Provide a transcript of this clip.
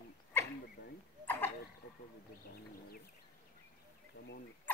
On the bank, right opposite the dining area. Come on.